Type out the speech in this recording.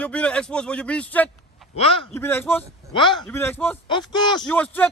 You been exposed, but you been straight. What? You been exposed? What? You been exposed? Of course. You was straight.